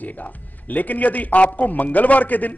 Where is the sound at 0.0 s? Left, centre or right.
Left.